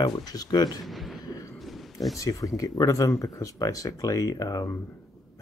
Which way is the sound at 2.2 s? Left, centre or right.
Left.